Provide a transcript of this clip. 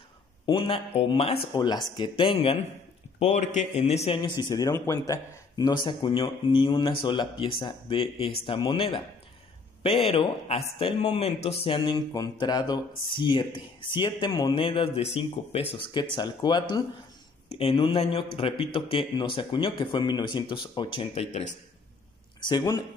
Una o más o las que tengan, porque en ese año, si se dieron cuenta, no se acuñó ni una sola pieza de esta moneda. Pero hasta el momento se han encontrado siete monedas de 5 pesos Quetzalcóatl en un año, repito, que no se acuñó, que fue en 1983. Según